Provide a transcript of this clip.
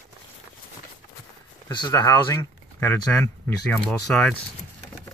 This is the housing that it's in. You see on both sides.